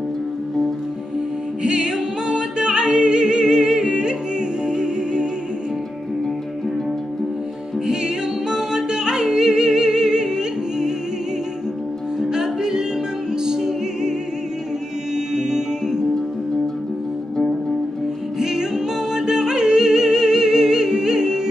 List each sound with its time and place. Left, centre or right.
1.6 s music: centre
7.8 s music: centre
12.2 s music: centre
15.1 s music: centre
18.4 s music: centre